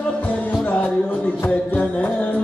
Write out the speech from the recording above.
No tiene horario ni fecha en el